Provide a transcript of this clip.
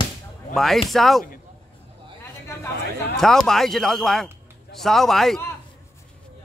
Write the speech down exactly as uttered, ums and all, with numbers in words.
Bảy sáu. Sáu bảy, xin lỗi các bạn. Sáu bảy.